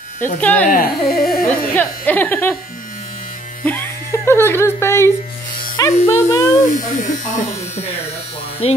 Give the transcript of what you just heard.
It's What's that? Look at his face. Hi, Bobo. His hair, that's why.